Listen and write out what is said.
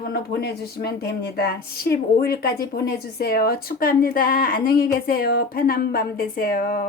보내주시면 됩니다. 15일까지 보내주세요. 축하합니다. 안녕히 계세요. 편한 밤 되세요.